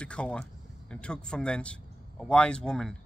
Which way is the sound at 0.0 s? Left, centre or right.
Centre.